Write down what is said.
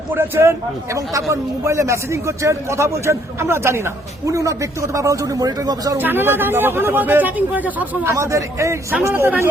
করেছেন এবং তারপর মোবাইলে মেসেজিং করছেন, কথা বলছেন, আমরা জানি না। উনি ওনার ব্যক্তিগত ব্যাপার হচ্ছে, উনি মনিটরিং অফিসার, উনি মোবাইল ব্যবহার করতে পারবেন। আমাদের এই সমস্ত।